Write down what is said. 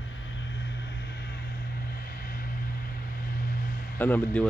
أنا بدي.